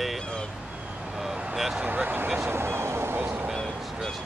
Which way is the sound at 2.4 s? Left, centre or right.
Right.